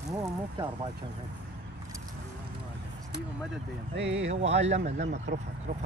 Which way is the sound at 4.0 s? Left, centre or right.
Right.